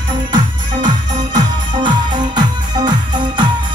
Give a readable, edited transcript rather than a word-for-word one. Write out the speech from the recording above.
(no speech)